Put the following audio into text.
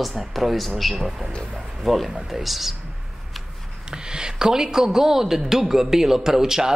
Proizvod života ljubav. Volimo te, Isuse. Koliko god dugo bilo proučavanje.